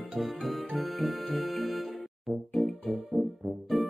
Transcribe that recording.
(no speech)